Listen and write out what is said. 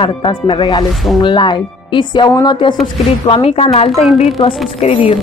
Me regales un like. Y si aún no te has suscrito a mi canal, te invito a suscribirte.